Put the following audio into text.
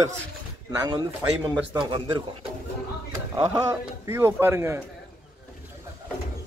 நாங்கள் வந்து 5 மெம்பர்ஸ் தான் வந்திருக்கோம். ஆஹா, வியூவை பாருங்க.